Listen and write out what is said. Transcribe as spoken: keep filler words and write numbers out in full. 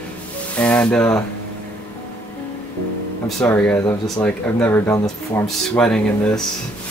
And uh, I'm sorry guys, I'm just like, I've never done this before. I'm sweating in this.